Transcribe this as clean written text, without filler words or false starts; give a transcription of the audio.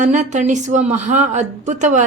ಮನ ತಣಿಸುವ ಮಹಾ ಅದ್ಭುತವಾದ.